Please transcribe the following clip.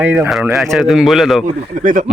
কারণ আচ্ছা তুমি বলে দাও।